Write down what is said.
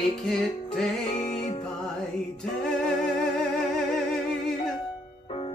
Take it day by day.